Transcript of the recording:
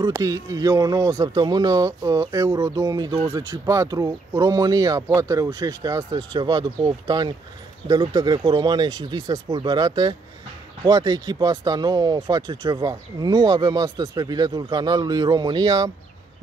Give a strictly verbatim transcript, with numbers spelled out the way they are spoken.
Fruti, e o nouă săptămână, Euro două mii douăzeci și patru. România poate reușește astăzi ceva după opt ani de luptă greco-romane și vise spulberate. Poate echipa asta nouă face ceva. Nu avem astăzi pe biletul canalului România.